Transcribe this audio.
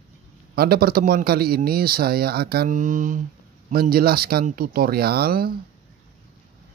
Pada pertemuan kali ini saya akan menjelaskan tutorial.